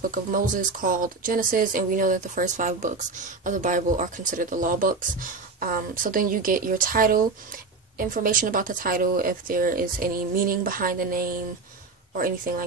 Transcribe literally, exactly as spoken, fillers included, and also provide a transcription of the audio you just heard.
Book of Moses called Genesis, and we know that the first five books of the Bible are considered the law books. Um, so then you get your title, information about the title, if there is any meaning behind the name or anything like